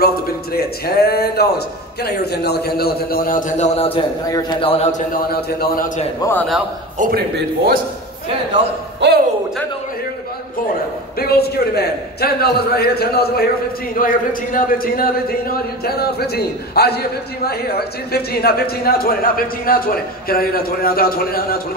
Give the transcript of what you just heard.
Off the bidding today at $10. Can I hear $10, $10, $10 now, $10 now, 10? Can I hear $10 now, $10 now, $10 now, 10? Come on now. Opening bid for us. $10. Oh, $10 right here in the bottom corner. Big old security man. $10 right here, $10 right here, 15. Do I hear 15 now, 15 now, 15 now, I hear 10 now, 15. I hear 15 right here. I see 15 now, 15 now, 20 now, 15 now, 20. Can I hear that 20 now, 20 now, now, 20?